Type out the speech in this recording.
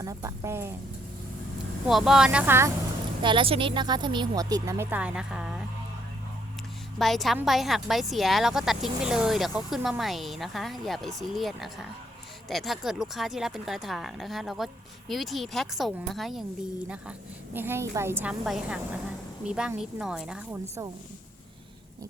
นะปะแป้ง หัวบอนนะคะ แต่ละชนิดนะคะ ถ้ามีหัวติดนะไม่ตายนะคะ ใบช้ำใบหักใบเสียเราก็ตัดทิ้งไปเลย เดี๋ยวเขาขึ้นมาใหม่นะคะ อย่าไปซีเรียสนะคะ แต่ถ้าเกิดลูกค้าที่รับเป็นกระถางนะคะ เราก็มีวิธีแพ็คส่งนะคะ อย่างดีนะคะ ไม่ให้ใบช้ำใบหักนะคะ มีบ้างนิดหน่อยนะคะขนส่ง นี่